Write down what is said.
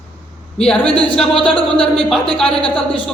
మీ అరవింద్ తీసుకుపోతాడు, కొందరు మీ పార్టీ కార్యకర్తలు.